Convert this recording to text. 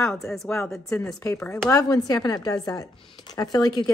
As well that's in this paper. I love when Stampin' Up! Does that. I feel like you get